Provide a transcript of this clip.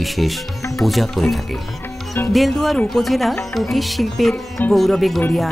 বিশেষ পূজা করে থাকে। দেলদুয়ার উপজেলা কুটির শিল্পের গৌরবে গড়িয়ান।